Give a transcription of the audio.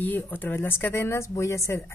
Y otra vez las cadenas, voy a hacer.